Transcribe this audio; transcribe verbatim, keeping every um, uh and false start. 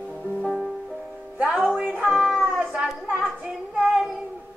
Though it has a Latin name.